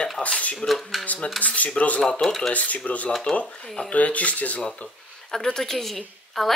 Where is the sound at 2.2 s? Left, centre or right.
Centre.